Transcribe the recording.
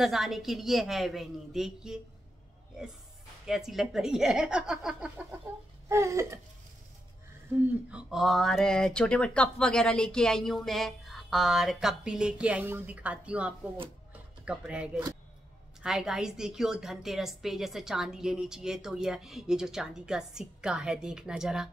सजाने के लिए है वहनी। देखिए यस कैसी लग रही है। और छोटे बड़े कप वगैरह लेके आई हूँ मैं, और कप भी लेके आई हूँ, दिखाती हूँ आपको, वो कप रह गई। हाय गाइस, देखियो धनतेरस पे जैसे चांदी लेनी चाहिए तो ये जो चांदी का सिक्का है, देखना जरा।